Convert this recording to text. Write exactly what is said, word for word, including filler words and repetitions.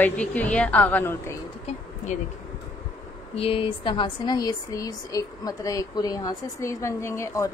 की हुई है आगा नूर का ये, ठीक है। ये देखिए ये इस तरह से ना ये स्लीव्स एक मतलब एक पूरे यहाँ से स्लीव्स बन जाएंगे और।